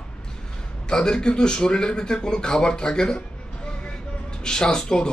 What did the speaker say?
তাদের কিন্তু শরীরের ভিতরে কোনো খাবার থাকে না, স্বাস্থ্য।